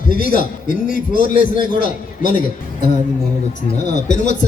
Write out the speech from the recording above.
హెవీగా ఎన్ని ఫ్లోర్లు వేసినా కూడా మనకి అది మొదలు వచ్చిందా పెనుమత్స.